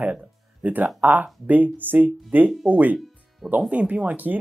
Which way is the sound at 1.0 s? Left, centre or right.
Right.